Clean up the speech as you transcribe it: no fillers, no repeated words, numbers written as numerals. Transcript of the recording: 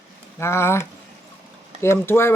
นะคะ เตรียมถ้วย